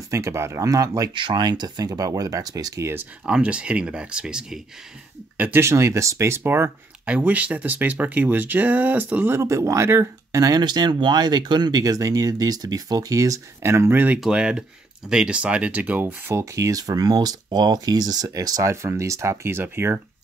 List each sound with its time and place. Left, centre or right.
0.1 s speech: right
0.6 s speech: right
3.3 s speech: centre
5.6 s speech: right
7.1 s speech: right
9.4 s speech: right
10.4 s speech: right
13.7 s speech: right
14.2 s speech: centre; by 16.4 s right
16.5 s speech: right
18.7 s speech: right